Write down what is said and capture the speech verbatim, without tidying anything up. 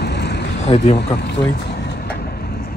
Hajde vidimo kako to ide.